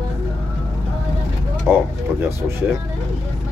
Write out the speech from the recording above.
O, podniosło się.